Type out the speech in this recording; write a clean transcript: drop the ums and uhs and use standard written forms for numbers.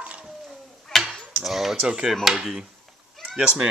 Oh, it's okay, Morgie. Yes, ma'am.